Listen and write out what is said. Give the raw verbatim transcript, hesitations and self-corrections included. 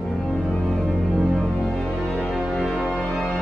(no speech)